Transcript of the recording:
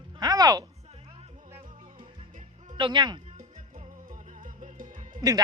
หาเว้า ลงยัง ดึง